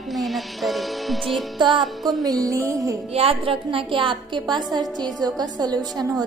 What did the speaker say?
मेहनत करें, जीत तो आपको मिलनी ही है। याद रखना कि आपके पास हर चीज़ों का सोल्यूशन होता।